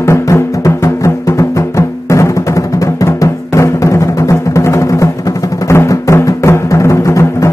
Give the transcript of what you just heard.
(no speech)